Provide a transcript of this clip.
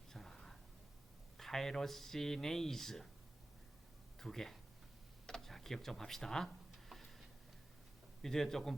자, tyrosinase 두 개. 자, 기억 좀 합시다. 이제 조금.